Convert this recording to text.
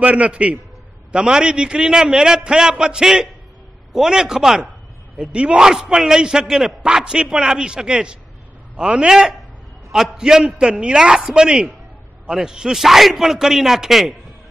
નથી. તમારી દીકરીના મેરેજ થયા પછી કોને ખબર, ડિવોર્સ પણ લઈ શકે ને પાછી પણ આવી શકે છે, અને અત્યંત નિરાશ બની અને સુસાઇડ પણ કરી નાખે.